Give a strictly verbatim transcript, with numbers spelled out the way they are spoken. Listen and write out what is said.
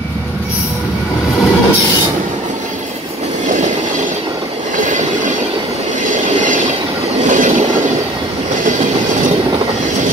(no speech)